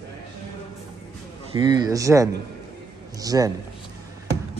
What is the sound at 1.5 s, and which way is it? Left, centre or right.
Speech, centre.